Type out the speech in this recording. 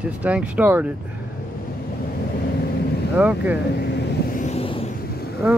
This thing started. Okay.